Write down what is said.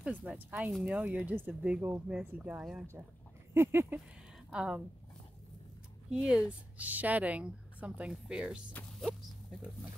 As much. I know you're just a big old messy guy, aren't you? He is shedding something fierce. Oops, there goes my